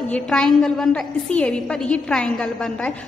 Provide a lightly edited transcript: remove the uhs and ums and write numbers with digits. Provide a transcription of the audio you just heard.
ये ट्रायंगल बन रहा है, इसी AB पर ये ट्रायंगल बन रहा है।